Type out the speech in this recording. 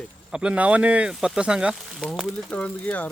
आपलं नाव आणि पत्ता सांगा. बाहुबली तळंदगी.